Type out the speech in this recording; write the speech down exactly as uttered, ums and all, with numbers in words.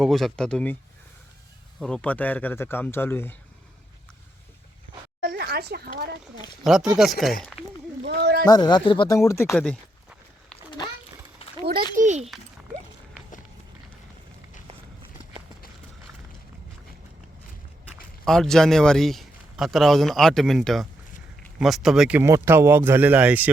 बघू शकता तुम्ही, रोपा तयार करायचं काम चालू आहे. अशी हवा राहते. रात्री कसं काय? नाही रे, रात्री पतंग उडते कधी? उडती. आठ जानेवारी, अकरा वाजून आठ मिनटं. मस्तपैकी मोठा वॉक झालेला आहे.